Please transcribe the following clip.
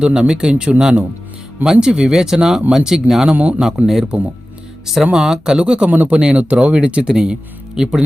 నమ్మికించున్నాను. మంచి వివేచన, మంచి జ్ఞానము నాకు నేర్పుము. శ్రమ కలుగక మునుపు నేను త్రోవ విడిచి తిని, ఇప్పుడు.